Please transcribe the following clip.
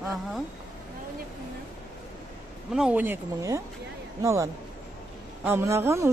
Аха. Мынау 12 000, иә? Мыналар. А мынаған.